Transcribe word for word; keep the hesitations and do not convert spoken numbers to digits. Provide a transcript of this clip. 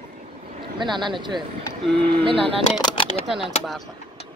Me nana ne kyerɛ me. Me nana ne yɛ tenant baako.